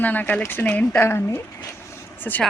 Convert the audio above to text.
నా కలెక్షన్ ఏంటా అని. సో.